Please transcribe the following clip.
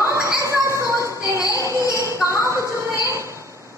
हम ऐसा सोचते हैं कि ये काम जो है।